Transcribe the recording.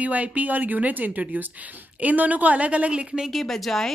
WIP और units introduced, इन दोनों को अलग अलग लिखने के बजाय।